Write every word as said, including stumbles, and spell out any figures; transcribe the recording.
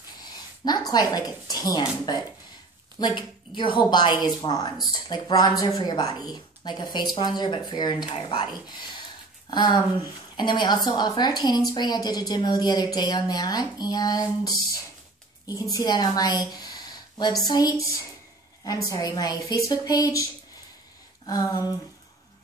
Not quite like a tan, but like your whole body is bronzed. Like bronzer for your body. Like a face bronzer, but for your entire body. Um, and then we also offer our tanning spray. I did a demo the other day on that, and you can see that on my website. I'm sorry, my Facebook page. Um,